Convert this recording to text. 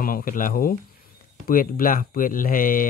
Maghfir lahu. 1443